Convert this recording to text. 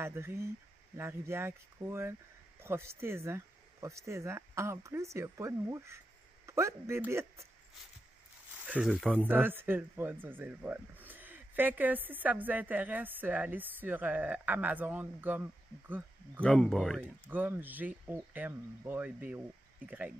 Braderie, la rivière qui coule. Profitez-en. Profitez-en. En plus, il n'y a pas de mouche, pas de bébites. Ça, c'est le fun. Ça, c'est le fun, ça, c'est le fun. Fait que si ça vous intéresse, allez sur Amazon, Gomboy. Gom, G-O-M, Boy, B-O-Y.